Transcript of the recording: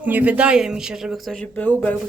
Nie wydaje mi się, żeby ktoś był, bo jakby